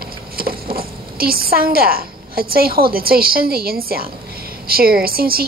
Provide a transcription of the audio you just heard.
第三个和最后的最深的印象是星期。